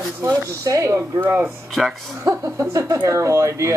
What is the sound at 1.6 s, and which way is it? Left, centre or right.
Speech, centre.